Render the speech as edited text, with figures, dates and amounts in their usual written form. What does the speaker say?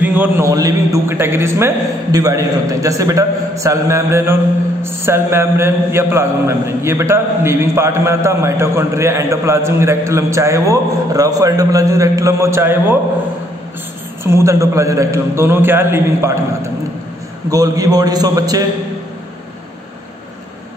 और non living दो categories में डिवाइडेड होते हैं। जैसे बेटा सेल मेम्ब्रेन और सेल मेम्ब्रेन या प्लाज्मा मेम्ब्रेन, ये बेटा लिविंग पार्ट में आता है। Mitochondria, endoplasmic reticulum, चाहे वो rough endoplasmic reticulum हो चाहे वो smooth endoplasmic reticulum, दोनों क्या है लिविंग पार्ट में आता है। गोल्गी बॉडीज हो बच्चे।